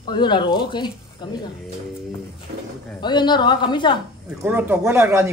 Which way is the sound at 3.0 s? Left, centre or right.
Centre.